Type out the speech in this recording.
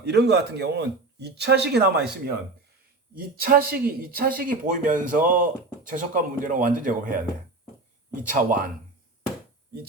이런 거 같은 경우는 2차식이 남아있으면 2차식이 보이면서 최소값 문제는 완전 제곱해야 돼. 2차 완.